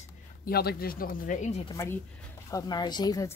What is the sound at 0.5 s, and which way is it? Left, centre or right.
Speech, left.